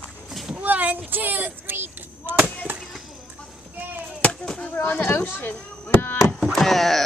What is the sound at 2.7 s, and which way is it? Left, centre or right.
Chop, right.